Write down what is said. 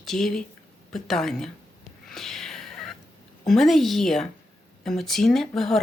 Життєві питання. У мене є емоційне вигорання.